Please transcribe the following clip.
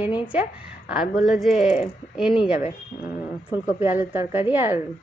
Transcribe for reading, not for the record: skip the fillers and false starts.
নিয়েছে আর বললো যে এ নিয়ে যাবে ফুলকপি আলুর তরকারি আর।